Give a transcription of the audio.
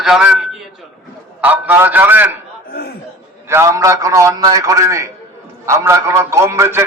জানেন, আপনারা জানেন যে আমরা কোনো অন্যায় করিনি, আমরা কোনো গম বেচে।